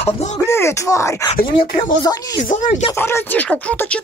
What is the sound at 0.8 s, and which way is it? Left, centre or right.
Speech, left.